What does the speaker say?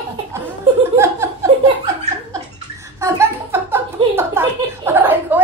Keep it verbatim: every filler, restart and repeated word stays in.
Ada kepetot-petot. Ora kowe.